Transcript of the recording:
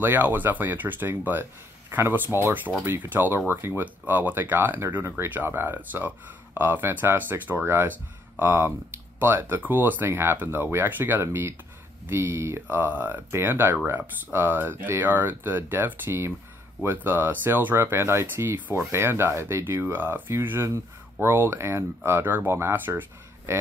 Layout was definitely interesting, but kind of a smaller store, but you could tell they're working with what they got, and they're doing a great job at it. So, fantastic store, guys. But the coolest thing happened, though. We actually got to meet the Bandai reps. They are the dev team with sales rep and IT for Bandai. They do Fusion World and Dragon Ball Masters.